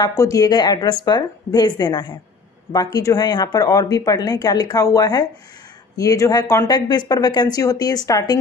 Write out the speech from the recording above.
आपको दिए गए एड्रेस पर भेज देना है। बाकी जो है यहाँ पर और भी पढ़ लें क्या लिखा हुआ है। ये जो है कॉन्ट्रैक्ट बेस पर वैकेंसी होती है। स्टार्टिंग।